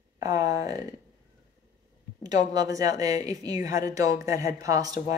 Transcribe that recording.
Dog lovers out there, if you had a dog that had passed away.